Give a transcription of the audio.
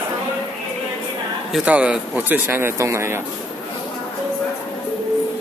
又到了我最喜欢的东南亚。